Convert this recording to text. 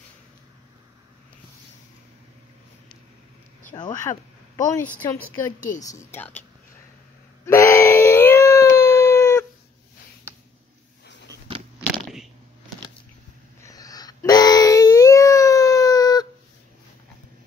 So I have bonus jump scare Daisy Duck.